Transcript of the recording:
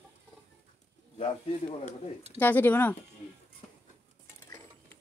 Jersey দিব লাগিব দেই। জাৰ্চি দিব ন?